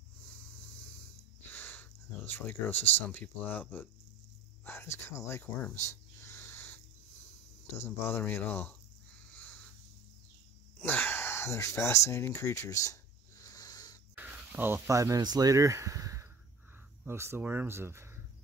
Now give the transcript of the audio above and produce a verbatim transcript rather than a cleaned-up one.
I know this probably grosses some people out, but I just kinda like worms. It doesn't bother me at all. They're fascinating creatures. All of five minutes later, most of the worms have